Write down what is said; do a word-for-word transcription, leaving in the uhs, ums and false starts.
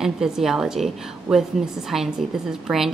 And Physiology with Missus Heinze. This is Brandy.